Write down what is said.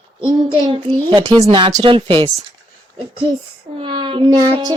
Intently at his natural face. At his natural.